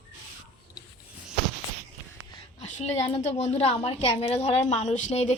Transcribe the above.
আসলে জানো তো বন্ধুরা, আমার ক্যামেরা ধরার মানুষ নেই।